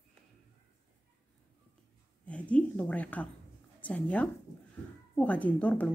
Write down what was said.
هذه الوريقه الثانية، وغادي ندور.